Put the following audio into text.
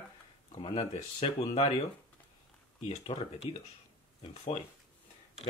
Comandante secundario y estos repetidos en foil.